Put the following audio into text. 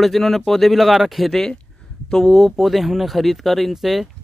इन्होंने पौधे भी लगा रखे थे, तो वो पौधे हमने ख़रीद कर इनसे।